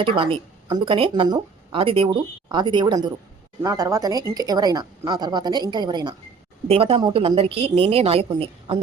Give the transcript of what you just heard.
వాణ్ణి. అందుకనే నన్ను ఆదిదేవుడందురు. నా తర్వాతనే ఇంక ఎవరైనా, నా తర్వాతనే ఇంకా ఎవరైనా. దేవతామూర్తులందరికీ నేనే నాయకుణ్ణి.